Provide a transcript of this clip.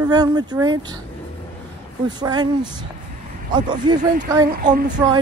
Around Madrid with friends. I've got a few friends going on the Friday.